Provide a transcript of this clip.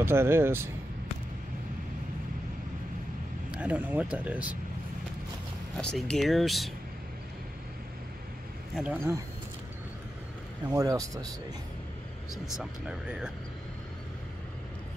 What that is. I don't know what that is. I see gears. I don't know. And what else do I see? I seen something over here.